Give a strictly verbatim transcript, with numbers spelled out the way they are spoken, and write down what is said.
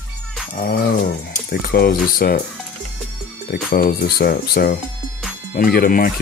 Oh, they close this up. They close this up. So let me get a monkey.